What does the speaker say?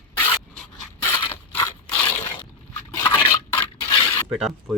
పెట్ట.